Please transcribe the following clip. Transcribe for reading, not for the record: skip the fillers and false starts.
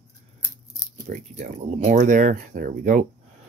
Break you down a little more there. There we go.